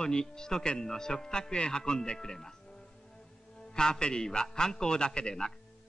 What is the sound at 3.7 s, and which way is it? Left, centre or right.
A man's voice, centre.